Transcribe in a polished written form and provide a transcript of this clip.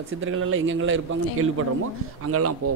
சித்தர்கள் எல்லாம் எங்கெங்கெல்லாம் இருப்பாங்கன்னு கேள்விப்படுறோமோ அங்கெல்லாம் போவோம்.